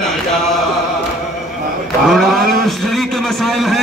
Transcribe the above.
रोने वालों, शरीक के मसाइल हैं।